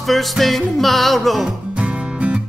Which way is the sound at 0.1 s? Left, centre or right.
Centre.